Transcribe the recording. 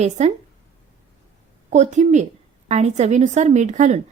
बेसन, कोथिंबीर आणि चवीनुसार मीठ घालून.